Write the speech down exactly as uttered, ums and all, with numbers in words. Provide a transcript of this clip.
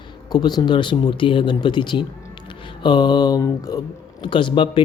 खूपच सुंदर अशी मूर्ती आहे गणपतीची. अ कसबा पेठ.